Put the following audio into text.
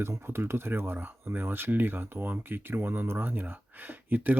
동포들도 데려가라. 은혜와 진리가 너와 함께 있기를 원하노라 하니라. 이때가.